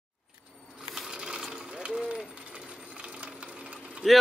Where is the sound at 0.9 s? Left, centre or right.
Centre.